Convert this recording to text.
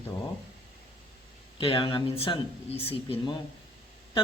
Kaya nga minsan isipin mo,